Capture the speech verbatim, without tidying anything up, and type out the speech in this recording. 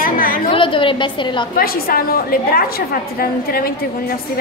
Quello dovrebbe essere l'occhio. Poi ci sono le braccia fatte da, interamente con i nostri.